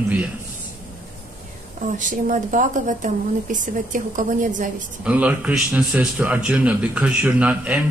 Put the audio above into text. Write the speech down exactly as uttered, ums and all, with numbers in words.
Envious. А Шримад Бхагаватам, он описывает тех, у кого нет зависти. And Lord Krishna says to Arjuna, because you're not.